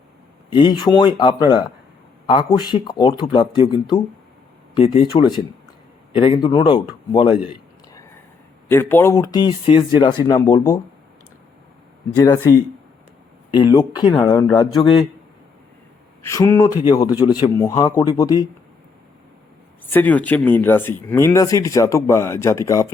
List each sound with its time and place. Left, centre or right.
0.5 s speech: centre
8.7 s speech: centre
12.1 s speech: centre
13.7 s speech: centre
16.2 s speech: centre
19.9 s speech: centre